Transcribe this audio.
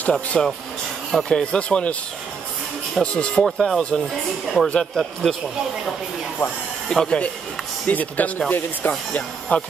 Up. So, okay, so this one's 4,000, or is that this one? One. Okay. This You get the discount. The discount, yeah. Okay.